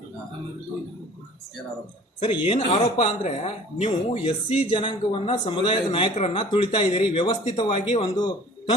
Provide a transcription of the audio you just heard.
Sir, ಏನು ಆರೋಪ ಅಂದ್ರೆ ನೀವು SC ಜನಾಂಗವನ್ನ, ಸಮುದಾಯದ ನಾಯಕರನ್ನ ತುಳಿತಾ ಇದ್ದೀರಿ ವ್ಯವಸ್ಥಿತವಾಗಿ ಒಂದು.